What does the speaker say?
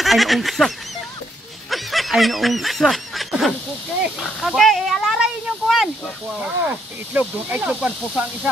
Ay naunsa. Ay naunsa. Okay, ialaray inyong kuan. Itlog, itlog kan pusa ang isa.